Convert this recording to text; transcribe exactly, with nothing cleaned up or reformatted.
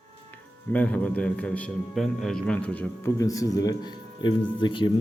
Merhaba değerli kardeşlerim, ben Ercüment Hoca. Bugün sizlere evinizdeki